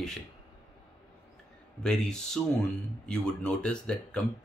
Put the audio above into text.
Very soon you would notice that